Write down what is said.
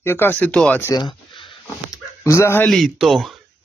Яка ситуація? Взагалі-то.